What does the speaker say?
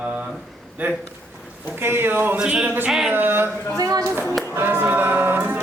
네, 오케이요. 오늘 촬영 끝입니다. 고생하셨습니다. 고생하셨습니다.